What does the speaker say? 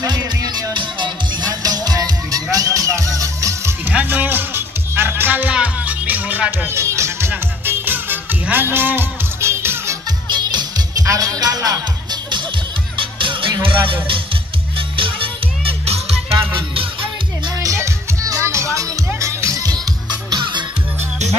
Family reunion of Tejano and Mejorado family. Tejano, Arcala, Mejorado. Anak na lang. Tejano, Arcala, Mejorado family.